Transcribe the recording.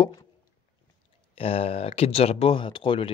كي تجربوه تقولوا لي.